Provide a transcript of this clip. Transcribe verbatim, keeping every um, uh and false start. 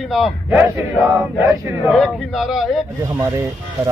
नाम जय श्री राम, जय श्री राम, एक ही नारा, एक। आज हमारे।